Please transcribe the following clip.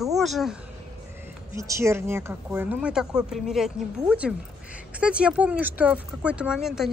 Тоже вечернее какое. Но мы такое примерять не будем. Кстати, я помню, что в какой-то момент они